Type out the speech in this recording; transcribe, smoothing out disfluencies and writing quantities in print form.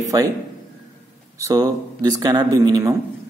5. So this cannot be minimum.